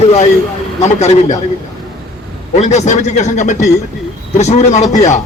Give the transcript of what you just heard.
നമുക്കറിവില്ല. All India Save Education Committee Thrissur നടത്തിയ.